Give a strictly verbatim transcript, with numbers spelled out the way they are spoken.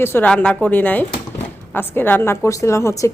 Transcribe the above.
কিছু রান্না করি নাই। আজকে রান্না করছিলাম হচ্ছে।